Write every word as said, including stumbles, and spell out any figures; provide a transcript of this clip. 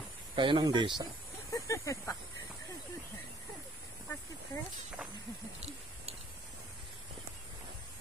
Kayak nang desa. Pasti fresh.